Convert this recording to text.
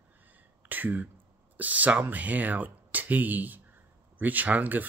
to somehow tee Rich Hunger.